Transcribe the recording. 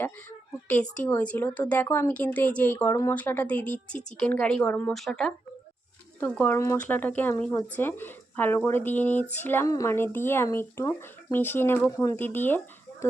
খুব টেস্টি হয়েছিল। তো দেখো আমি কিন্তু এই যে এই গরম মশলাটা দিয়ে দিচ্ছি, চিকেন কারি গরম মশলাটা। তো গরম মশলাটাকে আমি হচ্ছে ভালো করে দিয়ে নিয়েছিলাম, মানে দিয়ে আমি একটু মিশিয়ে নেব খুন্তি দিয়ে। তো।